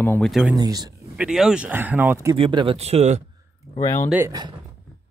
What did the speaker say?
On, we're doing these videos, and I'll give you a bit of a tour round it.